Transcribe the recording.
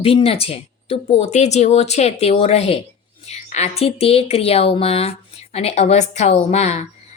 ભિન્ન છે. તું પોતે જેવો છે તેવો રહે. આથી તે ક્રિયાઓમાં અને અવસ્થાઓમાં.